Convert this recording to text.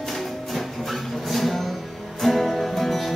私が。